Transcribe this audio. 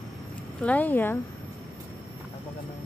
Lah iya. Apa karena?